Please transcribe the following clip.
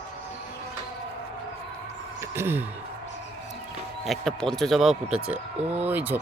একটা পঞ্চজবাও ফুটেছে ওই ঝোপ।